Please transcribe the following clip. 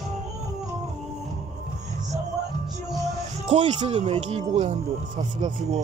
恋するメリーゴーランド、さすがすごい。